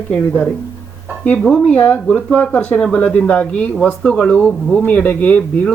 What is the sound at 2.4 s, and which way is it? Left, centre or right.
Speech, left.